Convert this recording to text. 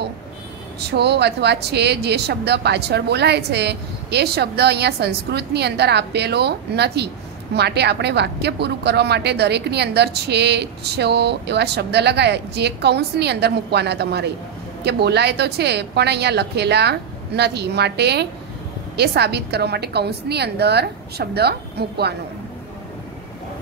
છો અથવા છે જે શબ્દ પાછળ બોલાય છે એ શબ્દ અહીંયા સંસ્કૃતની અંદર આપેલો નથી, માટે આપણે વાક્ય પૂરું કરવા માટે દરેકની અંદર છે, છો એવા શબ્દ લગાયા, જે કૌંસની અંદર મૂકવાના તમારે, કે બોલાય તો છે પણ અહીંયા લખેલા નથી, માટે એ સાબિત કરવા માટે કૌંસની અંદર શબ્દ મૂકવાનો.